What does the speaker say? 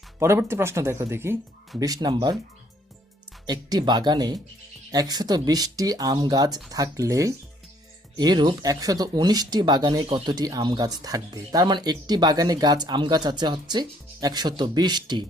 পরবর্তী প্রশ্ন দেখো দেখি 20 নাম্বার, একটি বাগানে 120টি আম গাছ থাকলে এরূপ 119টি বাগানে কতটি আম গাছ থাকবে? তার মানে একটি বাগানে আম গাছ আছে হচ্ছে 120টি।